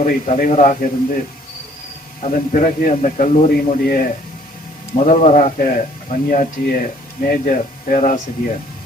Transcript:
தலைவராக இருந்து அதன் பிறகு அந்த கல்லூரியினுடைய முதல்வராக பணியாற்றிய மேஜர் பேராசிரியர்.